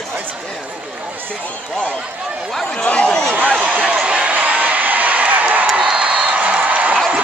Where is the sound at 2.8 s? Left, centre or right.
Left.